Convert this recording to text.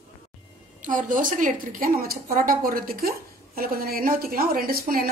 நான் ஒரு தோசைகள் எடுத்திருக்கேன் நம்ம பரோட்டா போடுறதுக்கு. அதில் கொஞ்சம் எண்ணெய் ஊற்றிக்கலாம். ஒரு 2 ஸ்பூன் எண்ணெய்.